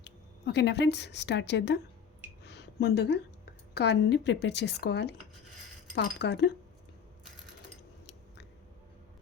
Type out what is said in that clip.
ఓకేనా friends, start చేద్దాం. ముందుగా కార్న్ని ప్రిపేర్ చేసుకోవాలి, పాప్కార్న్.